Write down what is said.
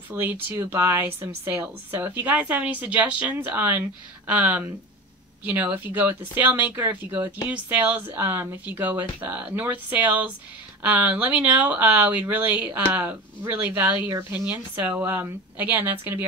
Hopefully to buy some sails. So if you guys have any suggestions on, you know, if you go with the Sailmaker, if you go with used sails, if you go with North Sails, let me know. We'd really, really value your opinion. So again, that's going to be